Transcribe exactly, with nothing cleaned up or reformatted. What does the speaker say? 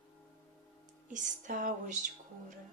i stałość góry.